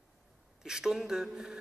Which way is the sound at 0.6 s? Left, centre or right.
Centre.